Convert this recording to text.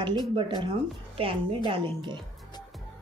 Garlic butter हम pan में डालेंगे।